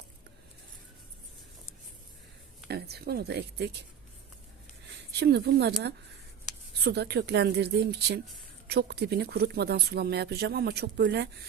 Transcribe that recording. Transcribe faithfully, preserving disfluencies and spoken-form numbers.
Evet, bunu da ektik. Şimdi bunları suda köklendirdiğim için çok dibini kurutmadan sulama yapacağım ama çok böyle